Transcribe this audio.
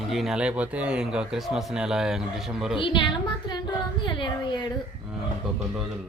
ఈ నెల అయిపోతే ఇంకా క్రిస్మస్ నెల, డిసెంబరు. ఈ నెల మాత్రం ఎన్ని రోజులు ఉంది? ఇవాళ 27. ఇంకో కొన్ని రోజులు.